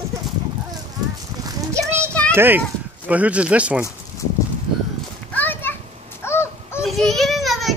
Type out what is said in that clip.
Okay, but whose is this one? Did you get another?